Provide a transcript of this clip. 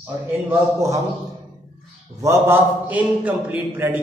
और इन वर्ब को हम verb of incomplete.